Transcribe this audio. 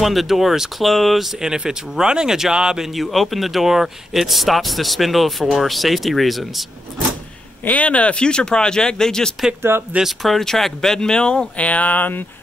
When the door is closed, and if it's running a job and you open the door, it stops the spindle for safety reasons. And a future project, they just picked up this ProtoTRAK bed mill, and